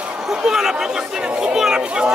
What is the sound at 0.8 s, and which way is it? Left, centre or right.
Chatter, centre.